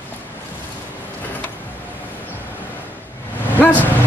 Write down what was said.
Mas.